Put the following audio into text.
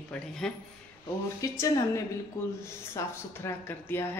पड़े हैं। और किचन हमने बिल्कुल साफ़ सुथरा कर दिया है।